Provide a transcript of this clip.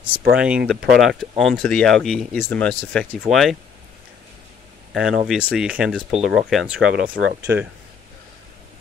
Spraying the product onto the algae is the most effective way, and obviously you can just pull the rock out and scrub it off the rock too.